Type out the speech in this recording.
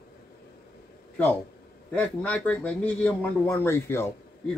So, potassium nitrate, magnesium, 1-to-1 ratio. These